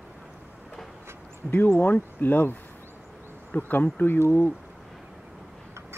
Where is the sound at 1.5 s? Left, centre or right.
Left.